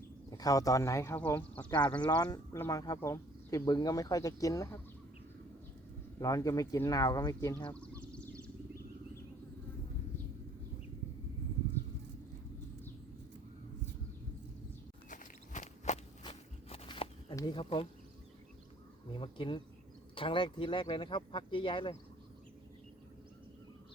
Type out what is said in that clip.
จะเข้าตอนไหนครับผม อากาศมันร้อนละมั้งครับผม ที่บึงก็ไม่ค่อยจะกินนะครับ ร้อนก็ไม่กินหนาวก็ไม่กินครับ อันนี้ครับผม มีมากินครั้งแรกทีแรกเลยนะครับ พักใหญ่ๆเลย